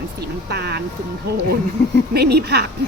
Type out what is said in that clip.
สีน้ำตาลคุมโทน ไม่มีผัก